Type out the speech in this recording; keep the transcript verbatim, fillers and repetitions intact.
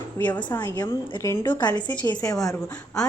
వ్యవసాయం రెండు కలిసి చేసేవారు. ఆ.